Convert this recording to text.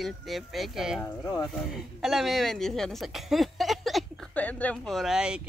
Tepeque. Hola, mis bendiciones. Que se encuentren por ahí.